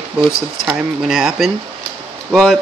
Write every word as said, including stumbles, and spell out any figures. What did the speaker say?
most of the time when it happened. But